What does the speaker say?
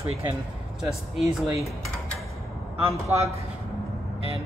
We can just easily unplug and